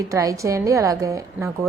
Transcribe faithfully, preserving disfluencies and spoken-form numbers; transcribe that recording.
Try చేయండి. అలాగే నాకు.